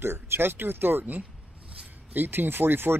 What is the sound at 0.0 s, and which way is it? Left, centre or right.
Speech, right.